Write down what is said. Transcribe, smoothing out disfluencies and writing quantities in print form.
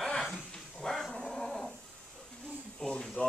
Un,